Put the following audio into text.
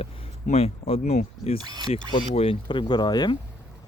Ми одну із цих подвоєнь прибираємо.